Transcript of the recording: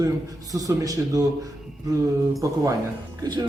Суміші до пакування.